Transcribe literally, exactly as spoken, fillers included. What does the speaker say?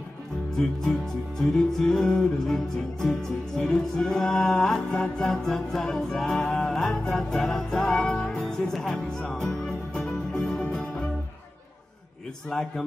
Do do do do do do do do do do do do do ah, ta ta ta ta ta ta ta ta ta. See, it's a happy song. It's like I'm.